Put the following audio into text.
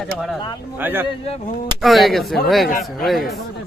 হয়ে গেছে, হয়ে গেছে, হয়ে গেছে।